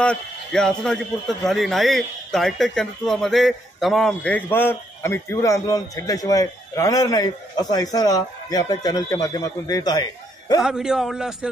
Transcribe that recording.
या आश्वासनाची पूर्तता झाली नाही तर हायटेकच्या नेतृत्वामध्ये तमाम देशभर आम्ही तीव्र आंदोलन छेडल्याशिवाय राहणार नाही, असा इशारा मी आपल्या चॅनलच्या माध्यमातून देत आहे. हा व्हिडिओ आवडला असेल.